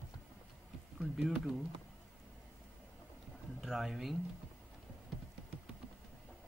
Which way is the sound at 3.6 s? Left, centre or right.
Centre.